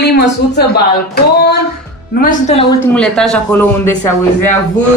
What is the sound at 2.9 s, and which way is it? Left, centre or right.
Speech, centre.